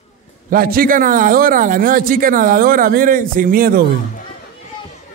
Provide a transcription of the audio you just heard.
La chica nadadora, la nueva chica nadadora, miren, sin miedo, ve.